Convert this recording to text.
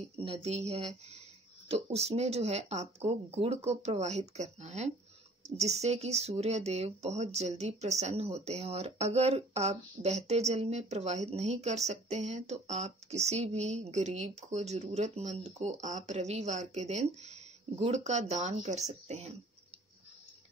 नदी है, तो उसमें जो है आपको गुड़ को प्रवाहित करना है, जिससे कि सूर्य देव बहुत जल्दी प्रसन्न होते हैं। और अगर आप बहते जल में प्रवाहित नहीं कर सकते हैं तो आप किसी भी गरीब को, ज़रूरतमंद को आप रविवार के दिन गुड़ का दान कर सकते हैं।